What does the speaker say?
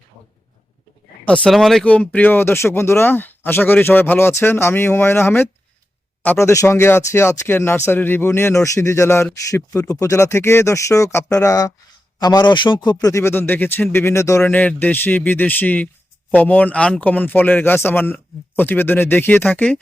আসসালামু আলাইকুম প্রিয় দর্শক বন্ধুরা, আশা করি সবাই ভালো আছেন। আমি হুমায়ুন আহমেদ আপনাদের সঙ্গে আছি আজকের নার্সারি রিভিউ নিয়ে নরসিংদী জেলার শিবপুর উপজেলা থেকে। দর্শক, আপনারা আমার অসংখ্য প্রতিবেদন দেখেছেন, বিভিন্ন ধরনের দেশি বিদেশি কমন আনকমন ফলের গাছ আমার প্রতিবেদনে দেখিয়ে থাকে।